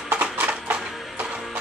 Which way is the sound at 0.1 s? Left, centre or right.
Right.